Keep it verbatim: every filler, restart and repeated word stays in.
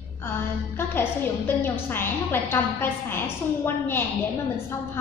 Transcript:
À, có thể sử dụng tinh dầu sả hoặc là trồng cây sả xung quanh nhà để mà mình xông.